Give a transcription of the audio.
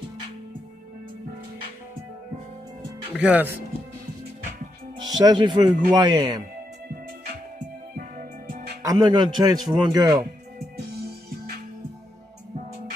Because she loves me for who I am. I'm not going to change for one girl.